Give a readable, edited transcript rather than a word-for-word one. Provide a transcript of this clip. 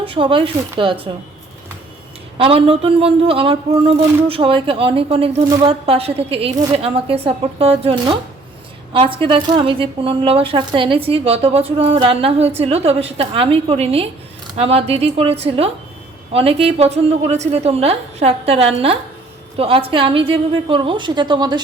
সবাই সুস্থ আছো। আমার নতুন বন্ধু, আমার পুরনো বন্ধু সবাইকে অনেক অনেক ধন্যবাদ পাশে থেকে এইভাবে আমাকে সাপোর্ট করার জন্য। আজকে দেখো আমি যে পুনর্নবা শাকটা এনেছি, গত বছরও রান্না হয়েছিল, তবে সেটা আমি করিনি, আমার দিদি করেছিল। অনেকেই পছন্দ করেছিলে তোমরা শাকটা রান্না। তো আজকে আমি যেভাবে করব সেটা তোমাদের